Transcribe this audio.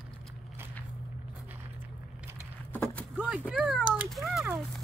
Good girl, yes.